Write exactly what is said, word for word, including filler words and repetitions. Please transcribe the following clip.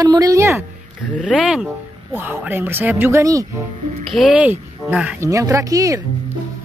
Modelnya keren. Wow, ada yang bersayap juga nih. Oke, nah ini yang terakhir.